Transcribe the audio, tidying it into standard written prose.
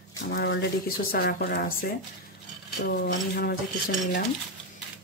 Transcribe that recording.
আমার অলরেডি কিছু চারা করা আছে, তো আমি এখানের মাঝে কিছু নিলাম।